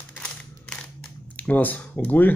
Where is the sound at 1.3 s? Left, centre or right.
Left.